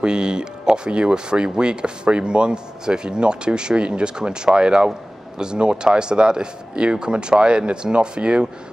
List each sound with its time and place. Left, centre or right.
0.0 s speech: right